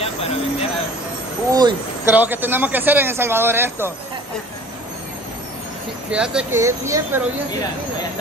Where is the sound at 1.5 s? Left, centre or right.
Centre.